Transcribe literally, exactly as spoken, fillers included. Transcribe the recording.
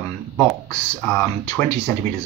Box, um, twenty centimeters.